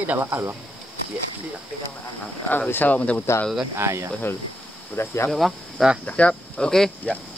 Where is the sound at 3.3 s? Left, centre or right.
Left.